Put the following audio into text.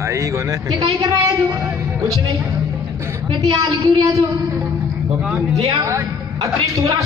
आई कोने। ते काई कर रहा है तू? कुछ नहीं। फिर ते हाल क्यों रिया छो? जी हाँ, अतरी तुरा।